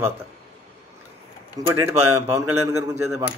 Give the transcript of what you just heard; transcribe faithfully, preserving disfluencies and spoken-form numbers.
తర్వాత ఇంకోటి ఏంటి, ప- పవన్ కళ్యాణ్ గారి గురించి ఏదో మాట్లాడుతున్నారు.